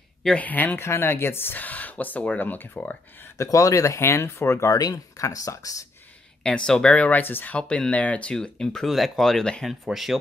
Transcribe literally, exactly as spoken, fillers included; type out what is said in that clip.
Your hand kind of gets, what's the word I'm looking for? The quality of the hand for guarding kind of sucks. And so Burial Rites is helping there to improve that quality of the hand for shield.